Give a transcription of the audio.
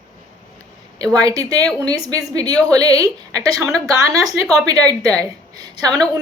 ওয়াইটিতে 19-20 ভিডিও হলেই একটা সামান্য গান আসলে কপিরাইট দেয়, সামান্য।